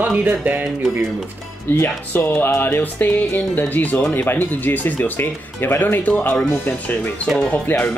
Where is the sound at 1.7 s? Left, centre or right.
Left.